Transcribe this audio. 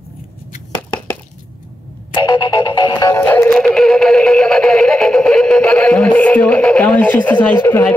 That one's just as high.